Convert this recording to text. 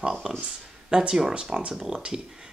Problems. That's your responsibility.